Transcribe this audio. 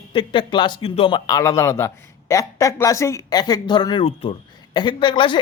প্রত্যেকটা ক্লাস কিন্তু আমার আলাদা আলাদা, একটা ক্লাসেই এক এক ধরনের উত্তর, এক একটা ক্লাসে।